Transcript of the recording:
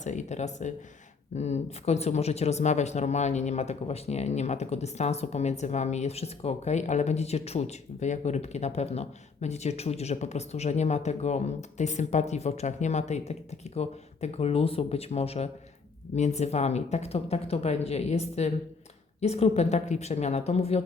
I teraz w końcu możecie rozmawiać normalnie, nie ma tego właśnie, nie ma tego dystansu pomiędzy wami, jest wszystko ok, ale będziecie czuć, wy jako rybki na pewno, będziecie czuć, że po prostu, że nie ma tej sympatii w oczach, nie ma tego luzu być może między wami. Tak to będzie. Jest Król Pentakli przemiana. To mówi o